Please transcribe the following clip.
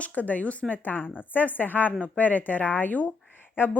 Даю сметану. Це все гарно перетираю, аби